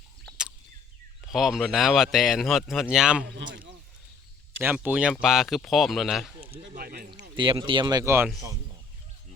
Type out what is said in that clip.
พร้อมแล้วนะ ว่าแต่อันฮอดยาม ยามปูยามปลาคือพร้อมแล้วนะ เตรียมไว้ก่อน